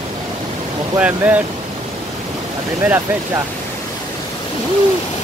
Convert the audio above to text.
Como pueden ver, la primera fecha.